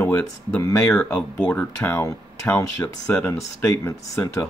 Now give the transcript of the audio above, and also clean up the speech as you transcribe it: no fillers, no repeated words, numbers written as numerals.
The mayor of Bordertown Township, said in a statement sent to